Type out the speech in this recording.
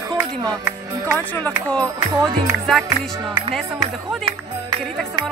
Hodimo in končno lahko hodim za Krišno. Ne samo, da hodim, ker itak se moram.